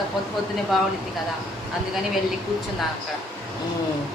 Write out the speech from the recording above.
పొద్దు పొద్దునే బాగుండిద్ది కదా, అందుకని వెళ్ళి కూర్చున్నాను అక్కడ.